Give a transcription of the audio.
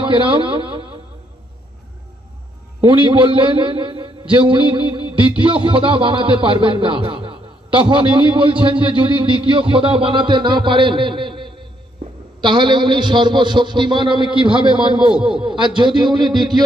কেরাম উনি বললেন যে উনি দ্বিতীয় খোদা বানাতে পারবেন না। তখন ইনি বলছেন যে যদি দ্বিতীয় খোদা বানাতে না পারেন তাহলে উনি সর্বশক্তিমান আমি কিভাবে মানব? আর যদি উনি দ্বিতীয়